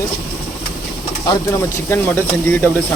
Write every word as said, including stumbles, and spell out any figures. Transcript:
அடுத்து நம்ம சிக்கன் மட்டும் செஞ்சுக்கிட்டு அப்படியே.